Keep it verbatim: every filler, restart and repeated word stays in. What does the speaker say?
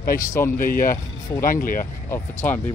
Based on the uh, Ford Anglia of the time, the